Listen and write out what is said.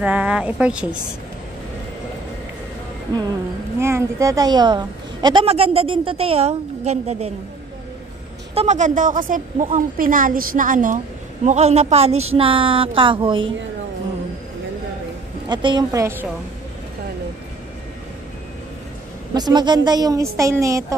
Para i-purchase. Yan, dito tayo. Ito maganda din to, Teo. Ganda din. Ito maganda oh, kasi mukhang pinalish na ano. Mukhang napolish na kahoy. Ayan, oh. Ganda rin. Ito yung presyo. Paano? Mas maganda yung style nito.